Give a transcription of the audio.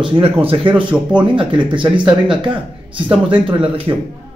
Los señores consejeros se oponen a que el especialista venga acá, si estamos dentro de la región.